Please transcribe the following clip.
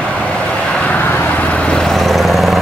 (no speech)